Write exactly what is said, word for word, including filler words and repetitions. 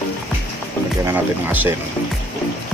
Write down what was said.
Lagyan na natin ng asin.